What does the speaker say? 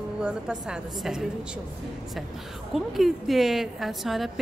Ano passado, em 2021. Certo. Como que a senhora